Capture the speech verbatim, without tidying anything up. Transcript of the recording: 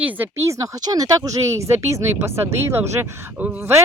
Запізно, хоча не так уже їх запізно і посадила, вже.